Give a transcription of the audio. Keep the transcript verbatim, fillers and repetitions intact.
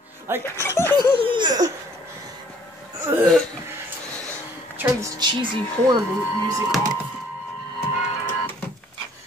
Like, turn this cheesy horror music off.